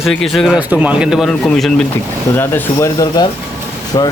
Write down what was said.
কৃষকের কাছ থেকে মাল কিনতে পারেন কমিশন ভিত্তিক। তো যাদের সুপারি দরকার।